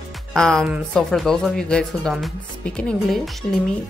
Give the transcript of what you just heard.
So for those of you guys who don't speak in English, let me